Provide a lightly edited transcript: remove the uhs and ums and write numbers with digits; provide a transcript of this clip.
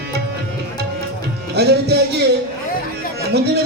ಅದೇ ರೀತಿಯಾಗಿ ಮುಂದಿನ.